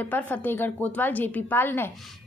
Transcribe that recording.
पर फतेहगढ़ कोतवाल जेपी पाल ने।